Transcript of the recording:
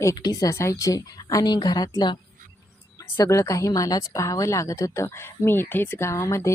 एकटीच असायचे आणि घरातलं सगळं काही मलाच पाहावं लागत होतं. मी इथेच गावामध्ये.